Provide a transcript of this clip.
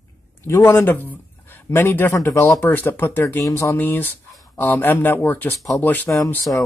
You'll run into many different developers that put their games on these. MNetwork just published them, so